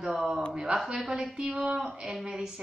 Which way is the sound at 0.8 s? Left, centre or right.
Centre.